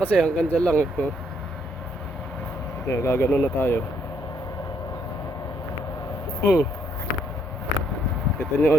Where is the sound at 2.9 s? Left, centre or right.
Left.